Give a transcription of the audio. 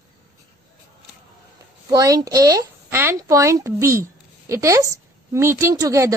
Point A and point B, it is meeting together.